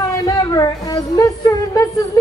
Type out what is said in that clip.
Time ever as Mr. and Mrs.